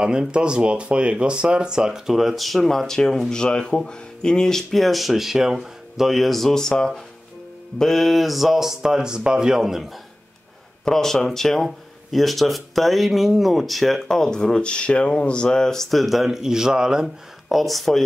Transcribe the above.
To zło twojego serca, które trzyma cię w grzechu i nie śpieszy się do Jezusa, by zostać zbawionym. Proszę cię, jeszcze w tej minucie odwróć się ze wstydem i żalem od swojego